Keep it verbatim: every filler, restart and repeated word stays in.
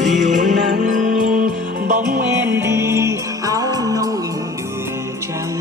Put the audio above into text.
Chiều nắng bóng em đi áo nâu in đường trắng.